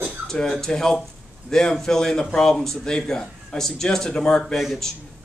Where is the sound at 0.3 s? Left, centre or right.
Centre.